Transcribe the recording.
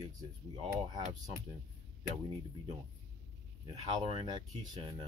Exist. We all have something that we need to be doing. And hollering at Keisha and